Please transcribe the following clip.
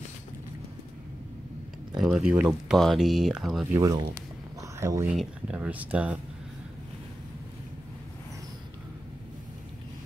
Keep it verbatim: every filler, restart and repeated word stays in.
I love you, little buddy. I love you, little Wiley and other stuff.